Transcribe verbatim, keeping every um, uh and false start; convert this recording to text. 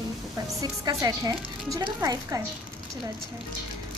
Five six का set है, मुझे लगा फाइव का है, चलो अच्छा है।